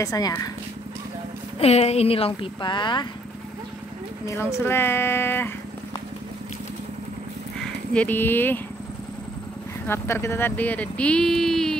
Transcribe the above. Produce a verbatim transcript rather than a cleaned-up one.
Desanya. Eh, ini Long Pipa, ini Long Suleh. Jadi lapter kita tadi ada di.